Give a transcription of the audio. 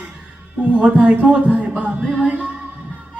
กูขอถ่ายโทษถ่ายบาปได้ไหม